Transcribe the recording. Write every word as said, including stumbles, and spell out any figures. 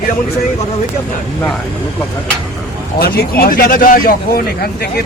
হীরামনির সঙ্গে কথা হয়েছে আপনার? না, কোনো কথা না। অজিত অজিতদা যখন এখান থেকে।